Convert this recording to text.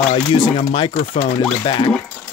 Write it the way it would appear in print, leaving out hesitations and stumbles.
using a microphone in the back.